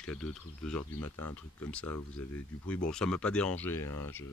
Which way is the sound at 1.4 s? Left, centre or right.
Centre.